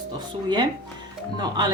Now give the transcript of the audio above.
Stosuję. No ale